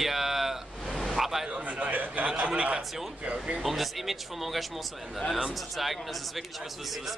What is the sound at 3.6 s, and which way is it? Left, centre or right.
Speech, centre.